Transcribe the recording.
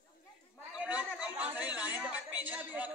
तुम लोग compulsory line के पीछे थोड़ा।